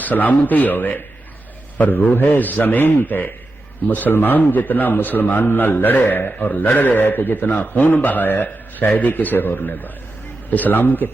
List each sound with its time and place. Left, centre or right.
0.0 s a man's voice: left